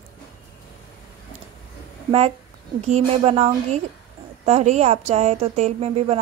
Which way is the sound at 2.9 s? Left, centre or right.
Right.